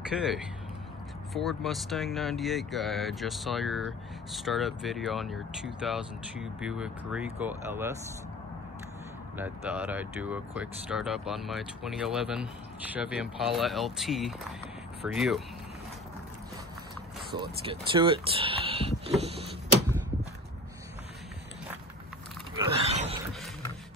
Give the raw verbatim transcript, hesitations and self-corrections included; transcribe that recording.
Okay, Ford Mustang ninety-eight guy, I just saw your startup video on your two thousand two Buick Regal L S, and I thought I'd do a quick startup on my twenty eleven Chevy Impala L T for you. So let's get to it.